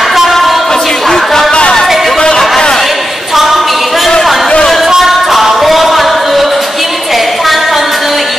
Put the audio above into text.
남성부 94.3 체급으로 나가신 정미훈 선수, 천정호 선수, 김재찬 선수,